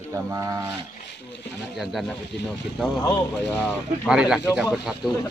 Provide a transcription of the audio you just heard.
Bersama anak jantan, anak betino kito, supaya marilah kita bersatu.